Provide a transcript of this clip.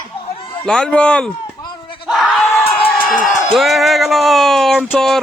Last বল, জয় হয়ে গেল অন্তর।